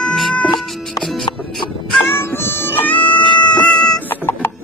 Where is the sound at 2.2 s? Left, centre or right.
Left.